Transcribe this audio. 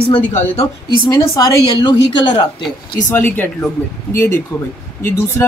मैं दिखा देता हूँ, इसमें ना सारे येलो ही कलर आते हैं इस वाली कैटलॉग में। ये देखो भाई, ये दूसरा।